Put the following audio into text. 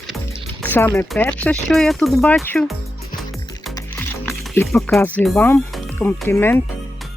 Саме перше, що я тут бачу, і показую вам комплімент.